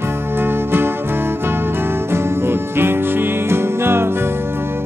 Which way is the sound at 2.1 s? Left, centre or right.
Right.